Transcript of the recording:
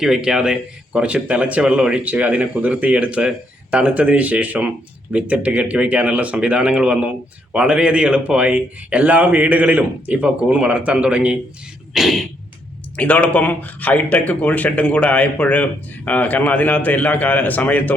വയ്ക്കാതെ കുറച്ച് തിളച്ച വെള്ളം ഒഴിച്ച് അതിനെ കുതിർത്തിയെടുത്ത് തണുത്തതിന് ശേഷം വിത്തിട്ട് കെട്ടിവയ്ക്കാനുള്ള സംവിധാനങ്ങൾ വന്നു. വളരെയധികം എളുപ്പമായി. എല്ലാ വീടുകളിലും ഇപ്പോൾ കൂൺ വളർത്താൻ തുടങ്ങി. ഇതോടൊപ്പം ഹൈടെക് കൂൺ ഷെഡും കൂടെ ആയപ്പോൾ, കാരണം അതിനകത്ത് എല്ലാ സമയത്തും.